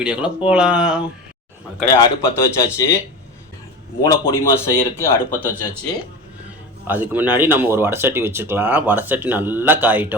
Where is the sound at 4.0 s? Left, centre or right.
Centre.